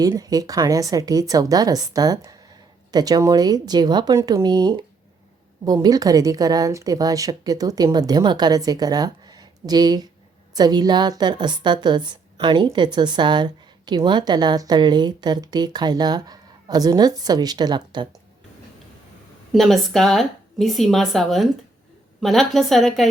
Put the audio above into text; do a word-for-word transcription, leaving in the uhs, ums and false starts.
हे खाण्यासाठी चवदार असतात. त्याच्यामुळे जेव्हा पण तुम्ही बोंबील खरेदी कराल तेव्हा शक्यतो ते मध्यम आकाराचे करा, जे चवीला तर असतातच आणि त्याचं सार किंवा त्याला तळले तर ते खायला अजूनच चविष्ट लागतात. नमस्कार, मी सीमा सावंत. मनातलं सारं काही.